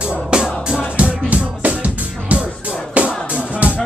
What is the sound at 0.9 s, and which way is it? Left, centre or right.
Music, right.